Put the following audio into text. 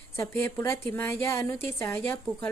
Sabbe puratthimāya anudisāya puggalā